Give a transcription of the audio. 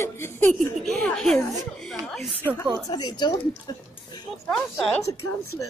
It's had it done. Looks nice though. To cancel it.